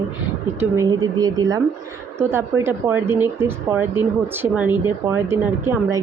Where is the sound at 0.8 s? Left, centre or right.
Centre.